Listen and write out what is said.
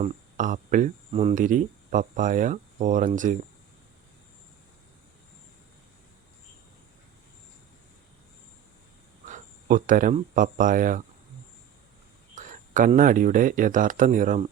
Apple, മുന്തിരി, പപ്പായ, orange. ഉത്തരം പപ്പായ. കണ്ണാടിയുടെ യഥാർത്ഥ നിറം?